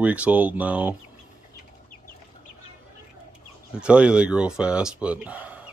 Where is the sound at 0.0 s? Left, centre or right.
Centre.